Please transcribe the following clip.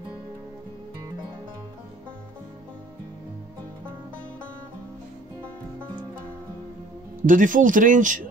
The default range